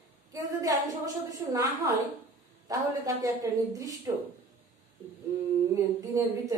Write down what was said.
কেউ যদি আইনসভার সদস্য না হয় তাহলে তাকে একটা নির্দিষ্ট দিনের ভিতরে।